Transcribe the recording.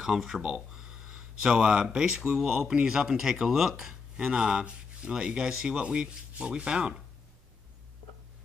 Comfortable. So basically, we'll open these up and take a look and let you guys see what we found.